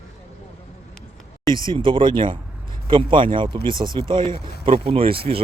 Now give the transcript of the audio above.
І всім доброго дня! Компанія «Автобіз» вас вітає, пропонує свіже.